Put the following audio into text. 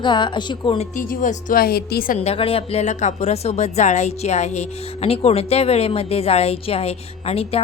बघा, अशी कोणती जी वस्तू आहे ती संध्याकाळी आपल्याला कापुरासोबत जाळायची आहे आणि कोणत्या वेळेमध्ये जाळायची आहे आणि त्या.